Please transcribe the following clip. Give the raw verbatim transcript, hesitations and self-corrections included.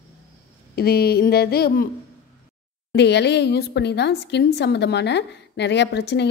இது இந்த இது இந்த இலையை யூஸ் பண்ணி தான் ஸ்கின் சம்மந்தமான நிறையா பிரச்சனைகள்.